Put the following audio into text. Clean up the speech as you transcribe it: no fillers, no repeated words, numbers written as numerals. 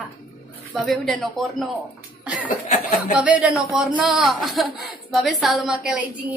Babe udah no porno. Babe udah no porno. Babe selalu pakai legging.